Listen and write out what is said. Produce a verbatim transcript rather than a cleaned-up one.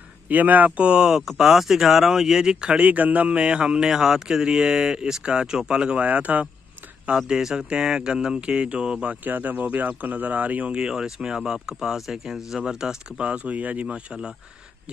ये मैं आपको कपास दिखा रहा हूँ। ये जी खड़ी गंदम में हमने हाथ के ज़रिए इसका चोपा लगवाया था। आप देख सकते हैं गंदम की जो बाकियात है वो भी आपको नज़र आ रही होंगी। और इसमें अब आप कपास देखें, ज़बरदस्त कपास हुई है जी माशाल्लाह।